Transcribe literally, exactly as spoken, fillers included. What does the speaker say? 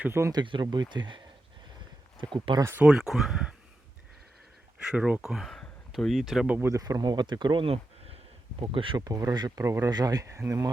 Зонтик зробити, таку парасольку широку, то їй треба буде формувати крону. Поки що про врожай немає.